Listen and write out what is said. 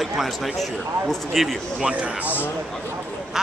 Plans next year. We'll forgive you one time.